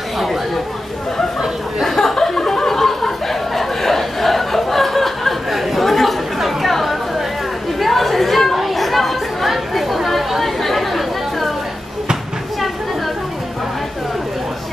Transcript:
你不要前进。你知道为什么要那个吗？因为他们的那个像那个录影的那个。